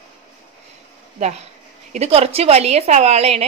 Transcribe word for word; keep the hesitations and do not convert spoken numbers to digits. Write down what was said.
ഇതാ ഇത് കുറച്ച് വലിയ സവാളയാണ്.